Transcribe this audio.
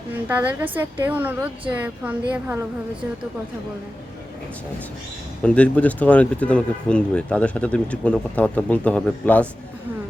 তাদের কাছে একটাই অনুরোধ যে ফোন দিয়ে ভালোভাবে যেহেতু কথা বলে। আচ্ছা আচ্ছা, মানে দেশ বিদেশ থেকে অনেক ব্যক্তি তোমাকে ফোন দেবে, তাদের সাথে তুমি ঠিক মতো কথাবার্তা বলতে হবে, প্লাস।